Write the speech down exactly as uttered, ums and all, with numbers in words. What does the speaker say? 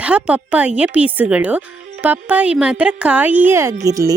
ಪಪ್ಪಾಯಿಯ ಪೀಸುಗಳು. ಪಪ್ಪಾಯಿ ಮಾತ್ರ ಕಾಯಿಯೇ ಆಗಿರಲಿ.